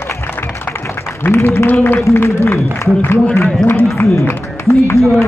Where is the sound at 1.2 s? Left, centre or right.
Left.